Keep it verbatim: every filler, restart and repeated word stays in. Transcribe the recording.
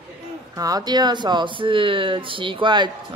好，第二首是奇怪。